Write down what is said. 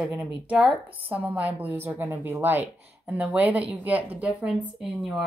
Are going to be dark, some of my blues are going to be light. And the way that you get the difference in your